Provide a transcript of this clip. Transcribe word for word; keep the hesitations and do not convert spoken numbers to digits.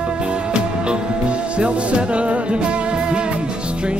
Self-centered, be extreme.